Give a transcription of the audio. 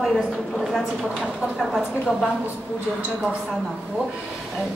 Restrukturyzacji Podkarpackiego Banku Spółdzielczego w Sanoku.